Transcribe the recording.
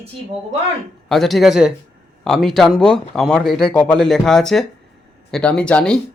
ভগবান। আচ্ছা ঠিক আছে, আমি টানবো, আমার এটাই কপালে লেখা আছে, এটা আমি জানি।